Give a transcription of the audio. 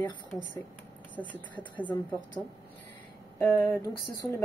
Français. Ça c'est très très important. Donc ce sont les